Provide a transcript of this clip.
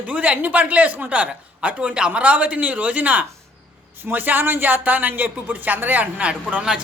దూది అన్ని పంటలు వేసుకుంటారు. అటువంటి అమరావతిని ఈ రోజున శ్మశానం చేస్తానని చెప్పి ఇప్పుడు చంద్రయ్య అంటున్నాడు. ఇప్పుడున్న.